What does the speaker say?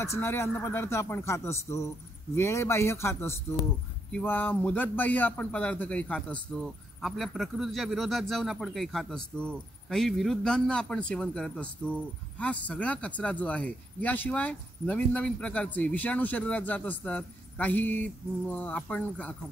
पचणारे अन्नपदार्थ आपण खात असतो, वेळेबाह्य खात असतो किंवा मुदतबाह्य आपण पदार्थ काही खात असतो, आपल्या प्रकृतीच्या विरोधात जाऊन आपण काही खात असतो, काही विरुद्धांना आपण सेवन करत असतो. हा सगळा कचरा जो आहे, याशिवाय नवीन नवीन प्रकारचे विषाणू शरीरात जात असतात. काही आपण.